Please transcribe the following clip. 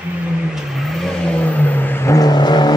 (no speech)